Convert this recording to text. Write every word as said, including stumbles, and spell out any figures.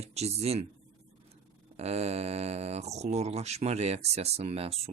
Səkkizin e, xlorlaşma reaksiyasının məhsulu.